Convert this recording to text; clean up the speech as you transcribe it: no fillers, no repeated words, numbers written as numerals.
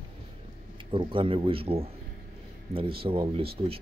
Руками выжгу. Нарисовал листочки.